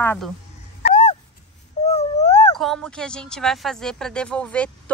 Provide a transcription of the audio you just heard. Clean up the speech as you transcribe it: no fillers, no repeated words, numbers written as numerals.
Como que a gente vai fazer pra devolver